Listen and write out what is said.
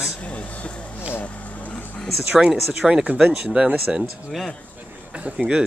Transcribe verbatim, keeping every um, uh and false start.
It's a train. It's a trainer convention down this end. Yeah. Looking good.